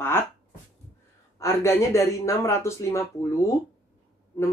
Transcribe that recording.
Harganya dari 650,